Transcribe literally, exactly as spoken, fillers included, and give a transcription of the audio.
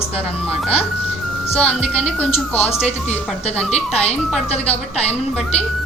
వస్తారనమాట. సో అందుకని కొంచెం కాస్ట్ అయితే పడుతుందండి. టైం పడుతుంది కాబట్టి టైంని బట్టి.